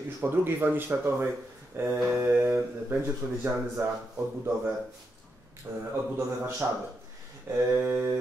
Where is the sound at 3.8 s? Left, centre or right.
Right.